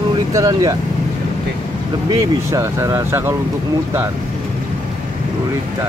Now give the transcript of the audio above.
Literan ya? Lebih bisa saya rasa kalau untuk mutar. 10 liter.